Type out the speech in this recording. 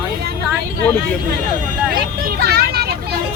Police.